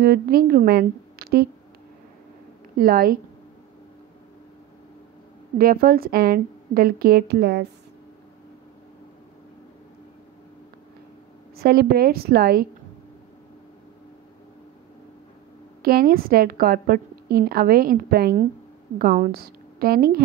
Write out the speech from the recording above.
Smothering romantic like ruffles and delicate lace. Celebrates like Cannes red carpet in away inspiring gowns. Trending.